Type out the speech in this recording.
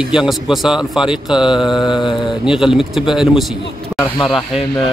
Igga aseggas-a lfariq niɣ lmekteb lmuseyyir. بسم الله الرحمن الرحيم.